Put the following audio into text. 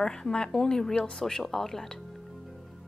My only real social outlet.